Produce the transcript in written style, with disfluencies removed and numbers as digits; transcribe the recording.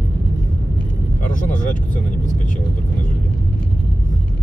Хорошо, на жрачку цена не подскочила, только на жилье.